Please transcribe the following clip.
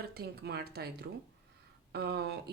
Think ಮಾಡ್ತಾಯಿದ್ರು.